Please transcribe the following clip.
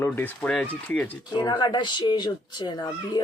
Dress পরে আছি, ঠিক আছে। তো কেনাকাটা শেষ হচ্ছে না, বিয়ে।